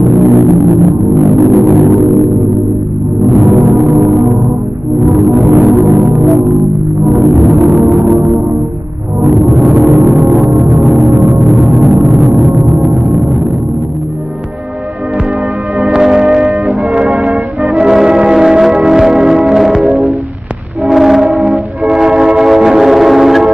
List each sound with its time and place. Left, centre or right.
0.0 s music: centre
1.4 s music: right
2.0 s music: centre
3.3 s gong: right
5.0 s music: centre
5.5 s music: right
5.9 s music: centre
9.7 s gong: right
10.4 s music: centre
15.8 s music: centre
16.6 s music: centre
17.2 s music: centre